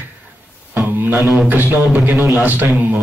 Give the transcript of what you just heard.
ನಾನು ಕೃಷ್ಣ ಅವ್ರ ಬಗ್ಗೆನೂ ಲಾಸ್ಟ್ ಟೈಮ್.